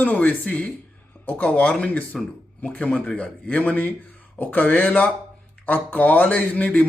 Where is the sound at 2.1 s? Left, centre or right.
Centre.